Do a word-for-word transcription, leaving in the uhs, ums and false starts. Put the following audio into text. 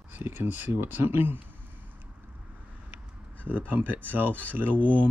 So you can see what's happening. So the pump itself's a little warm.